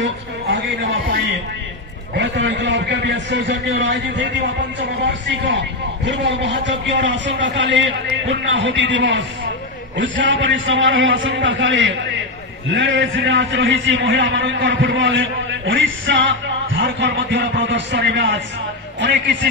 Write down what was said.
ଆଗେଇ ନେବା ପାଇଁ ବୈତରଣୀ କ୍ଲବ କେବିଏସ୍ ସୌଜନ୍ୟରୁ ଆୟୋଜିତ ହୋଇଥିବା ପଞ୍ଚମ ବାର୍ଷିକ ଫୁଟବଲ ମହାଯଜ୍ଞର ଆସନ୍ତାକାଲି ପୂର୍ଣ୍ଣାହୁତି ଦିବସ ଉଦଯାପନୀ ସମାରୋହ। ଆସନ୍ତାକାଲି ଲେଡିଜ୍ ମ୍ୟାଚ୍ ରହିଛି, ମହିଳାମାନଙ୍କର ଫୁଟବଲ, ଓଡ଼ିଶା ଝାଡ଼ଖଣ୍ଡ ମଧ୍ୟରେ ପ୍ରଦର୍ଶନୀ ମ୍ୟାଚ୍। ଅନେକ କିଛି।